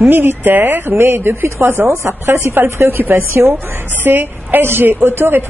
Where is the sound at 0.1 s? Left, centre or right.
Right.